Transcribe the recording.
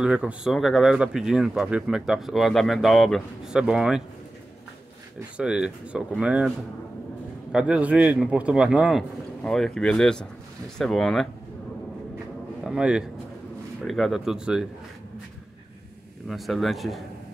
Reconstrução que a galera tá pedindo para ver como é que tá o andamento da obra. Isso é bom, hein? É isso aí, o pessoal comenta. Cadê os vídeos? Não postou mais não? Olha que beleza. Isso é bom, né? Tamo aí. Obrigado a todos aí. Um excelente.